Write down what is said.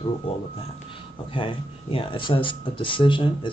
Through all of that. Okay, yeah, it says a decision.